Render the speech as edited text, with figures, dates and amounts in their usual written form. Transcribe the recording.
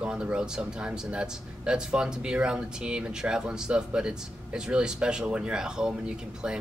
Go on the road sometimes, and that's fun to be around the team and travel and stuff, but it's really special when you're at home and you can play.